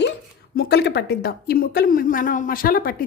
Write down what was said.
ముక్కలకి పట్టిద్దాం. ఈ ముక్కలు మనం మసాలా.